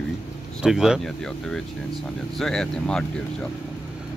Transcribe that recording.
وي. ټیک ده. صفا نیت یو ته وایي چې انسانیت، زه اعتماد ډېر زیات کوم.